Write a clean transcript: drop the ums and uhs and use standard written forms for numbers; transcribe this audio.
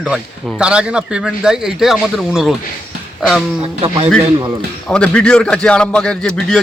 হয় তার আগে না পেমেন্ট দেয়, এইটাই আমাদের অনুরোধ। আমাদের বিডিওর কাছে, আরামবাগের যে বিডিও।